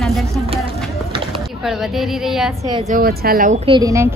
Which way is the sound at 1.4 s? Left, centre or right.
Centre.